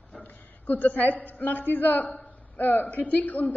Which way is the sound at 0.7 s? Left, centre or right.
Left.